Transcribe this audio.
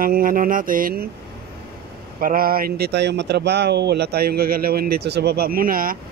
Ang ano natin, para hindi tayo matrabaho, wala tayong gagalawin dito sa baba muna.